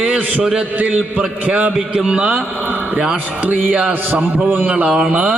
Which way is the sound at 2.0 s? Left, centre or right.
Centre.